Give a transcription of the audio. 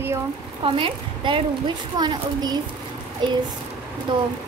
Video, comment that which one of these is the